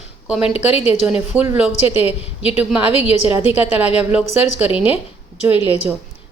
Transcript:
Comment કરી દેજો અને ફૂલ વ્લોગ છે તે યુટ્યુબમાં આવી ગયો છે, રાધિકા તળાવિયા વ્લોગ સર્ચ કરીને જોઈ લેજો.